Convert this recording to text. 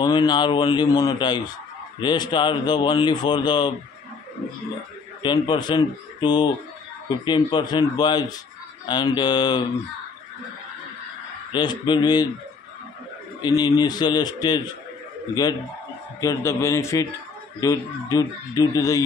Women are only monetized. Rest are the only for the 10% to 15% boys, and rest will be in initial stage get the benefit due to the.